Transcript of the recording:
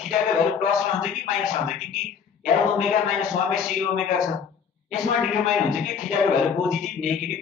थिटाको value plus रहन्छ कि minus रहन्छ, किनकि L omega minus 1 by C omega छ। यसमा डिटरमाइन हुन्छ कि थिटाको value positive, negative.